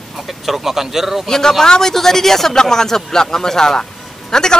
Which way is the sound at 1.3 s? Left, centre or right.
Centre.